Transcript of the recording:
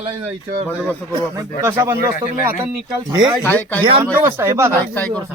बंदोबस्त करू आपण ते. कसा बंदोबस्त? तुम्ही आता निकाल हे आमचे बंदोबस्त आहे बघा. काय करू?